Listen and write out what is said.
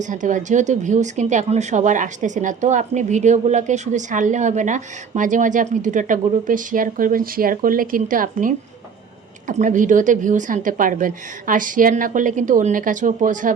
আনতে পারবেন। যেহেতু ভিউজ কিন্তু এখনও সবার আসতেছে না, তো আপনি ভিডিওগুলোকে শুধু ছাড়লে হবে না, মাঝে মাঝে আপনি দুটো একটা গ্রুপে শেয়ার করবেন। শেয়ার করলে কিন্তু আপনি আপনার ভিডিওতে ভিউজ আনতে পারবেন। আর শেয়ার না করলে কিন্তু অন্যের কাছেও পৌঁছাবে।